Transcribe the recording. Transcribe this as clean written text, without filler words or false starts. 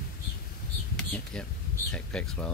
Yep, backpack's well.